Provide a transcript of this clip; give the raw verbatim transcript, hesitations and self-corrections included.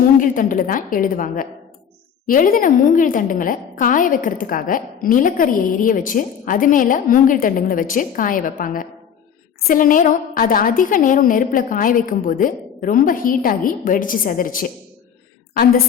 மூங்கில் தண்டுல தான் எழுதுவாங்க. எழுதின மூங்கில் தண்டுங்களை காய வைக்கிறதுக்காக நிலக்கரியை எரிய வச்சு அது மேல மூங்கில் தண்டுங்களை வச்சு காய வைப்பாங்க. சில நேரம் அதை அதிக நேரம் நெருப்புல காய வைக்கும் போது ரொம்ப ஹீட் ஆகி வெடிச்சு செதறிச்சு. அந்த.